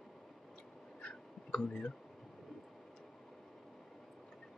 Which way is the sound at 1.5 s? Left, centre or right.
Left.